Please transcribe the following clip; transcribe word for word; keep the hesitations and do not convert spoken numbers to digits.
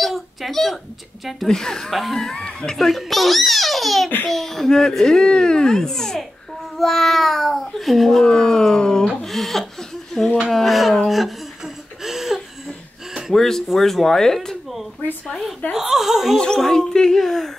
Gentle, gentle touch button. It's like baby. That is. Wow. Whoa. Wow. Where's Where's Wyatt? Where's Wyatt? That's oh. He's right there.